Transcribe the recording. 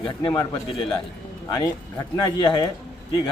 घटनेमार्फत दिलेलं आहे आणि घटना जी आहे ती.